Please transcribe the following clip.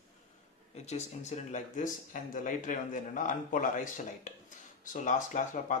It is incident like this, and the light ray வந்து என்னென்னா unpolarized light. So last கிளாஸில்.